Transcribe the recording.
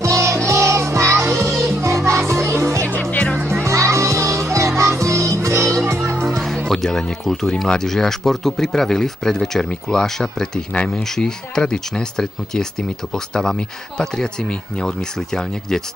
Oddelenie kultúry, mládeže a športu pripravili v predvečer Mikuláša pre tých najmenších tradičné stretnutie s týmito postavami patriacimi neodmysliteľne k detstvu.